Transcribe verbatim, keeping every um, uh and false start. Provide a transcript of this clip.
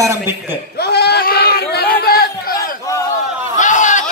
Ambedkar.